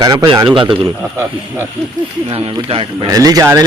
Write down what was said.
ഞാനപ്പം ഞാനും കാത്തിക്കണു. ഞങ്ങൾക്ക് ചായക്ക്. ചാനൽ.